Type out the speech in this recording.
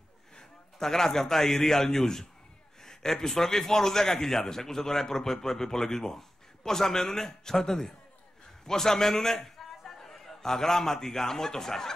Τα γράφει αυτά η Real News. Επιστροφή φόρου 10.000. Ακούστε τώρα υπολογισμό. Πόσα μένουνε; 42. Πόσα μένουνε; Αγράμματοι γαμώτο σας.